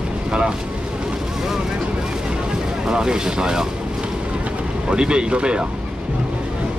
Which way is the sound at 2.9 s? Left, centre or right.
Centre.